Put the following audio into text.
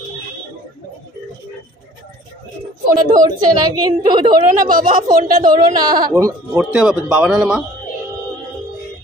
ফোনটা ধরছে না কিন্তু, ধরো না বাবা, ফোনটা ধরো না। ধরতে হবে বাবা, নাহলে মা।